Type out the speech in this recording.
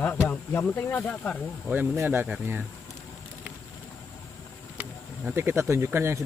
Yang penting ada akarnya. Oh, yang penting ada akarnya. Nanti kita tunjukkan yang